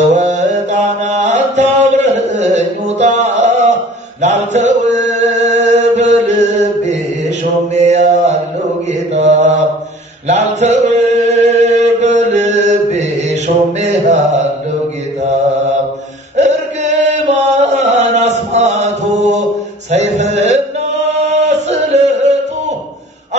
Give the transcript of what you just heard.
ስወጣ አንተ አብረኸኝ ውጣ፣ ላልተው በልቤ ሾሜ ያለው ጌታ፣ ላልተው በልቤ ሾሜ ያለው ጌታ። እርግማን አስማቱ ሰይፍና ስለቱ።